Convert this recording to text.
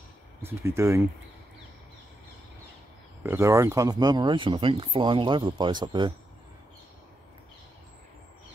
They seem to be doing a bit of their own kind of murmuration, I think, flying all over the place up here.